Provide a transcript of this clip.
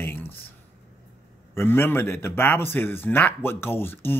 Things. Remember that the Bible says it's not what goes